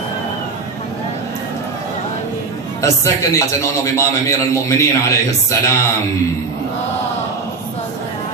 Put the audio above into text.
A second in honor of Imam Amir al-Mu'mineen alayhi salam.